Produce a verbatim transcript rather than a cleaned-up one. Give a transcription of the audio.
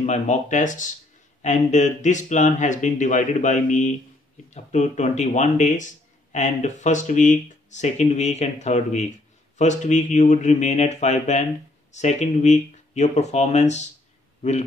My mock tests, and uh, this plan has been divided by me up to twenty-one days, and first week, second week and third week. First week you would remain at five band, second week your performance will